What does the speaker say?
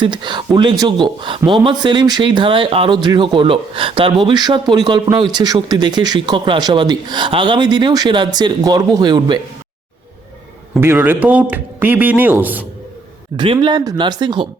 উল্লেখযোগ্য। মোহাম্মদ সেলিম সেই ধারায় আরও দৃঢ় করল। তার ভবিষ্যৎ পরিকল্পনা ও ইচ্ছে শক্তি দেখে শিক্ষকরা আশাবাদী, আগামী দিনেও সে রাজ্যের গর্ব হয়ে উঠবে। Bureau report, PB news. Dreamland nursing home.